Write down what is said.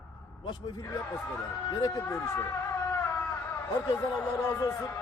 Başka bir film yapmasınlar yani. Gerek yok böyle işlere. Herkesten Allah razı olsun.